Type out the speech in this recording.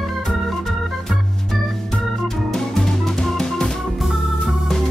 (no speech)